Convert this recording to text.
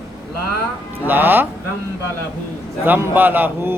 লা লা যামবা লাহু। যামবা লাহু।